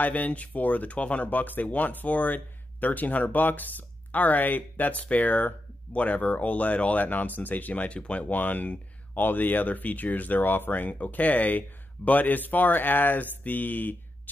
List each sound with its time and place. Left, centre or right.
0.0 s speech: left